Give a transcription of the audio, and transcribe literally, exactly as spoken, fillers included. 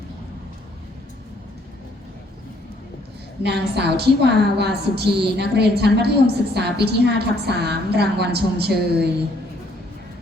นางสาวทิวาวาสุธี นักเรียนชั้นมัธยมศึกษาปีที่ห้าทับสามรางวัลชมเชย